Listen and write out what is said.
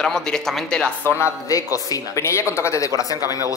Entramos directamente en la zona de cocina. Venía ya con toques de decoración que a mí me gusta.